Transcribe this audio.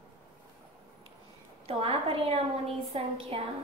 તો આ પરિણામોની સંખ્યા.